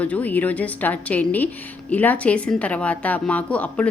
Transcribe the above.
ఈరోజే స్టార్ట్ చేయండి. ఇలా చేసిన తర్వాత మాకు అప్పులు.